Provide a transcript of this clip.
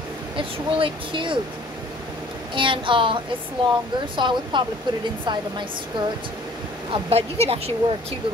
It's really cute. And it's longer, so I would probably put it inside of my skirt. But you could actually wear a cute little